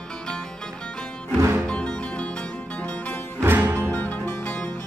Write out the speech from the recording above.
(no speech)